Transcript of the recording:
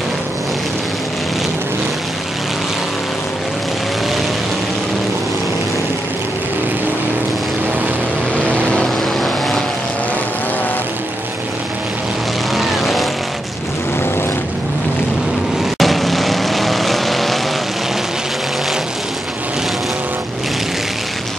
(no speech)